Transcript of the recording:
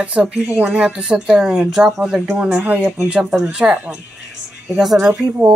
So people wouldn't have to sit there and drop what they're doing and hurry up and jump in the chat room. Because I know people